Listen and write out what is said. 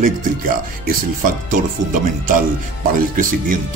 Eléctrica es el factor fundamental para el crecimiento.